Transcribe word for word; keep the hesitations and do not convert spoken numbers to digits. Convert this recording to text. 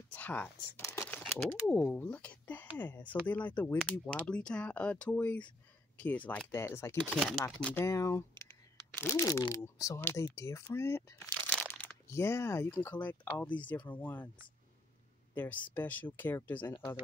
Tots. Oh, look at that. So they like the wibbly wobbly to-, uh, toys. Kids like that. It's like you can't knock them down. Ooh, so are they different? Yeah, you can collect all these different ones. They're special characters and other